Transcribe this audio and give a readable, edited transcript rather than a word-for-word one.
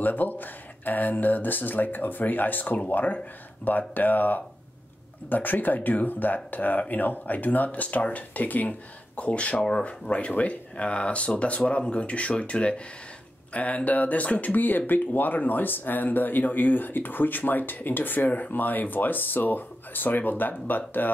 Level, and this is like a very ice cold water. But the trick I do that, I do not start taking cold shower right away. So that's what I'm going to show you today. And there's going to be a bit water noise, and which might interfere my voice, so sorry about that. But